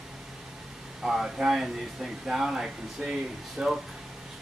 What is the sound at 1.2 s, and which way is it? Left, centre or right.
Speech, centre.